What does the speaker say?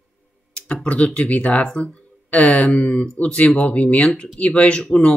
a produtividade, o desenvolvimento e vejo o